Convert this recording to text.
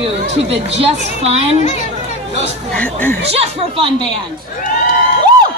To the Just Fun, Just for Fun Band. Woo!